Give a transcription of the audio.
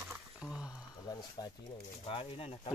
Wah. Bali na.